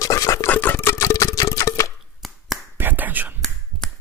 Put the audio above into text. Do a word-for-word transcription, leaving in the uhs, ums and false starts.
Pay attention.